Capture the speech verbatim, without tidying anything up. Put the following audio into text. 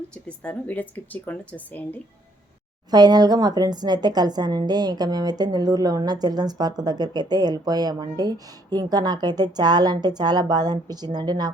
చూపిస్తాను. Video skip చేయకుండా చూసేయండి. ఫైనల్గా మా ఫ్రెండ్స్ని అయితే కలిశానండి. ఇంకా మేమైతే నెల్లూరులో ఉన్న చిల్డ్రన్స్ పార్క్ దగ్గరికి అయితే వెళ్ళిపోయామండి. ఇంకా నాకైతే చాలా అంటే చాలా బాధ అనిపించిందండి. నాకు.